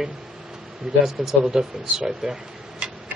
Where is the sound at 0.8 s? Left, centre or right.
Centre.